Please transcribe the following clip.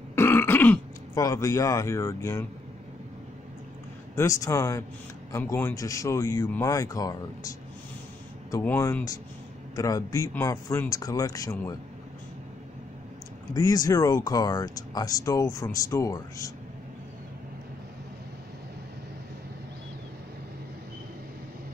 Father Yah here again. This time, I'm going to show you my cards. The ones that I beat my friend's collection with. These hero cards I stole from stores.